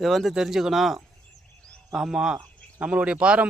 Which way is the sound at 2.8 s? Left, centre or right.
Right.